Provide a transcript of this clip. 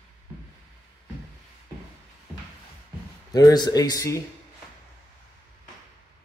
There is AC.